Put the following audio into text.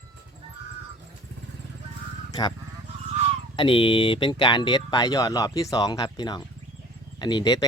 ครับ อันนี้เป็นการเด็ดปลายยอดรอบที่2ครับพี่น้อง อันนี้เด็ดไป